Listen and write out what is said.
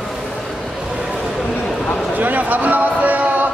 지현이 형 4분 남았어요.